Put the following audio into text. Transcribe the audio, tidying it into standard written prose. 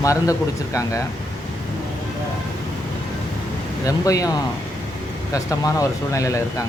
மருந்தை குடிச்சிருக்காங்க. ரொம்பயும் கஷ்டமான ஒரு சூழ்நிலையில் இருக்காங்க.